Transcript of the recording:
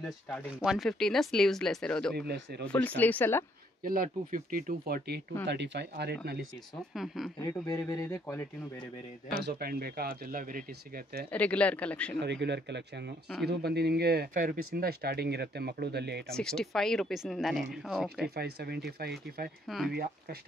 Starting. 150ಯಿಂದ ಸ್ಲೀವ್ಸ್ಲೆಸ್ ಇರೋದು. Sleeveless ಇರೋದು. Full sleeves ಎಲ್ಲ? ಎಲ್ಲ 250, 240, 235 ಆ ರೇಟ್ನಲ್ಲಿ ಸೀಸು. ರೇಟು ಬೇರೆ ಬೇರೆ ಇದೆ, ಕ್ವಾಲಿಟಿನೂ ಬೇರೆ ಬೇರೆ ಇದೆ. ಪ್ಲಾಜೋ ಪ್ಯಾಂಟ್ ಬೇಕಾ, ಅದೆಲ್ಲ ವೆರೈಟಿ ಸಿಗುತ್ತೆ. Regular collection. Regular collection. ಇದು ಬಂದು ನಿಮಗೆ 5 ರುಪೀಸಿಂದ ಸ್ಟಾರ್ಟಿಂಗ್ ಇರುತ್ತೆ ಮಕ್ಕಳದಲ್ಲಿ ಐಟಮ್. 65 ರುಪೀಸ್ನಿಂದಾನೆ. 65, 75, 85. ನೀವು.